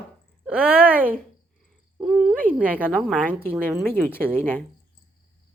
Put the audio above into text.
เอ้ย อุ้ยเหนื่อยกับน้องหมาจริงๆเลยมันไม่อยู่เฉยนะ